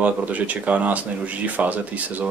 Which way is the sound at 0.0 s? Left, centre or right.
Right.